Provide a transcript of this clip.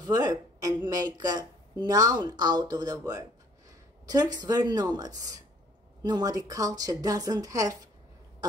Verb and make a noun out of the verb. Turks were nomads. Nomadic culture doesn't have a